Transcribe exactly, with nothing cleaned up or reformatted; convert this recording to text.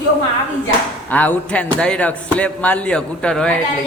આવી જાય. હા, ઉઠે ને ડાયરેક્ટ સ્લેપ માર લ્યો, કુટર હોય એટલે.